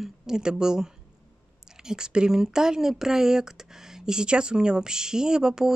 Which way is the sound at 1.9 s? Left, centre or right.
Centre.